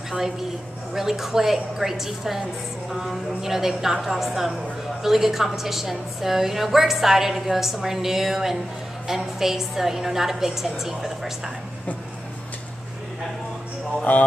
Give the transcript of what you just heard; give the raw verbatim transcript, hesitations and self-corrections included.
Probably be really quick, great defense. Um, you know, they've knocked off some really good competition. So, you know, we're excited to go somewhere new and, and face, uh, you know, not a Big Ten team for the first time.